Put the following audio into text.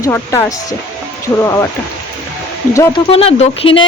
ঝড়টা আসছে, ঝোড়ো হাওয়াটা। যতক্ষণ না দক্ষিণে।